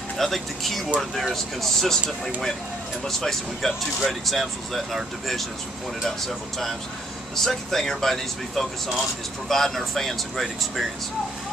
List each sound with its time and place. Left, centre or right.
0.2 s speech: centre